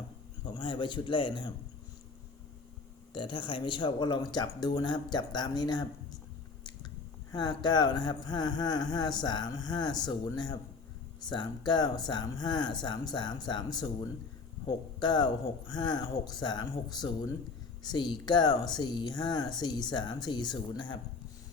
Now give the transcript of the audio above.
ผมให้ไว้ชุดแรกนะครับ แต่ถ้าใครไม่ชอบก็ลองจับดูนะครับ จับตามนี้นะครับ 59 นะครับ 55 53 50 นะครับ 39 35 33 30 69 65 63 60 49 45 43 40 นะครับ